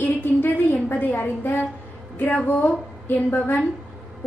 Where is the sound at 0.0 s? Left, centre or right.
Left.